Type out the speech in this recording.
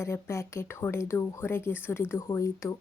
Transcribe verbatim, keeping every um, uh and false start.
Packet ಒಡೆದು ಹೊರಗೆ ಸುರಿದು ಹೋಯಿತು.